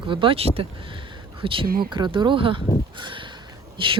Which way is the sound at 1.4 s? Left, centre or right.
Right.